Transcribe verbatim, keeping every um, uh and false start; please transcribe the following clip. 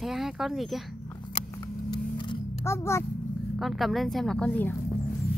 Thấy hai con gì kia? Con vật. Con cầm lên xem là con gì nào.